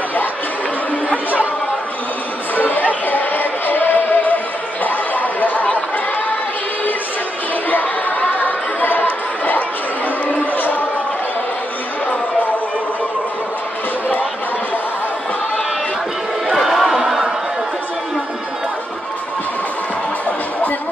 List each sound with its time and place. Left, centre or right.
2.5 s chatter: left
3.1 s music: left
4.8 s chatter: left
8.4 s chatter: left
10.3 s a sound: left
16.5 s crowd: centre